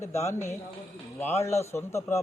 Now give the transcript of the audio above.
దాన్ని వాళ్ళ సొంత.